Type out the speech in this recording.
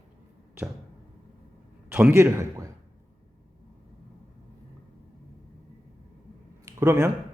자, 전개를 할 거야. 그러면